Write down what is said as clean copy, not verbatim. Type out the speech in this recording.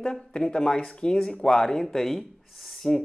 30 mais 15, 45.